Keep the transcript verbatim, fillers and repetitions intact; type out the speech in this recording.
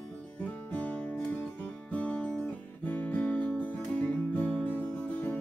(no speech)